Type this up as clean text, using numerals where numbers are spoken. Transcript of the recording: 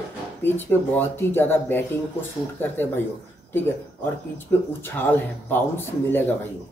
Pitch पे बहुत ही ज़्यादा बैटिंग को सूट करते हैं भाइयों, ठीक है। और पिच पे उछाल है, बाउंस मिलेगा भाइयों।